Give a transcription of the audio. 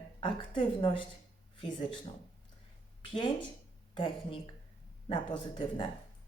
Aktywność fizyczną. 5 technik na pozytywne.